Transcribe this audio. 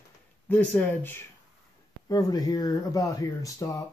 This edge over to here, about here, and stop.